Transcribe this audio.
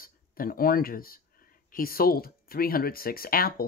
than oranges. He sold 306 apples.